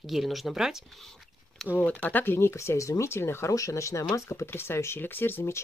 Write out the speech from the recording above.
Гель нужно брать. Вот. А так линейка вся изумительная, хорошая ночная маска, потрясающий эликсир, замечательный.